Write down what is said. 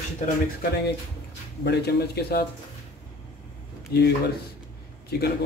अच्छी तरह मिक्स करेंगे बड़े चम्मच के साथ। ये व्यूअर्स चिकन को।